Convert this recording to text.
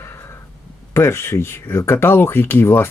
Перший каталог, який, власне,